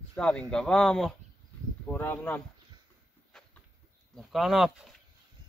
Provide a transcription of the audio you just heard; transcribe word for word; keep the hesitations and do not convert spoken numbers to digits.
Stavim ga vamo, poravnam na kanap.